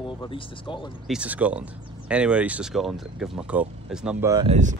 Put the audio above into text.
Over the east of Scotland. East of Scotland. Anywhere east of Scotland, give him a call. His number is